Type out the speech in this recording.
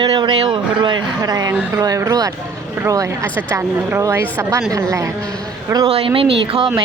เร็วๆรวยแรงรวยรวด รวยอัศจรรย์รวยสะบั้นหันแหลก รวยไม่มีข้อแม้